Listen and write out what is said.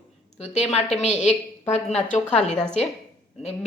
તો તે માટે મેં એક ભાગના ચોખા લીધા છે અને.